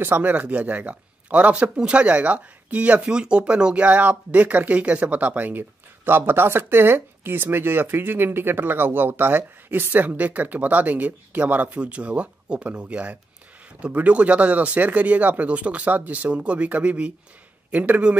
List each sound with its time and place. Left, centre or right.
0.0 s a man's voice: right